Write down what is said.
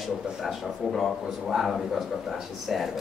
Oktatással foglalkozó államigazgatási szervezet.